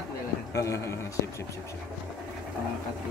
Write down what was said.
Sip, sip, sip, sip. Angkat.